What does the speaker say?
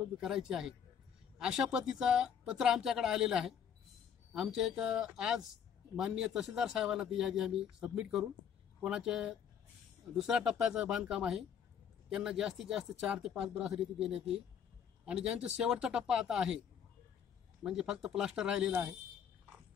करायची आहे. अशा पद्धतीचा पत्र आमच्याकडे आलेलं आहे. आमचे एक आज माननीय तहसीलदार साहेबांना ती यादी आम्ही सबमिट करून कोणाच्या दुसऱ्या टप्प्याचं बांधकाम आहे त्यांना जास्तीत जास्त 4 ते 5 ब्रास रेती देण्यात येईल आणि ज्यांचा शेवटचा टप्पा आता आहे म्हणजे फक्त प्लास्टर राहिलेला आहे.